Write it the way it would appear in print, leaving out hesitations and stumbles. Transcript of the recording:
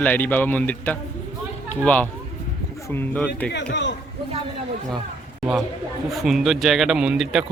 লাহিড়ী বাবা মন্দিরটা। ওয়াও, খুব সুন্দর দেখতে। বাহ বাহ, খুব সুন্দর জায়গাটা, মন্দিরটা।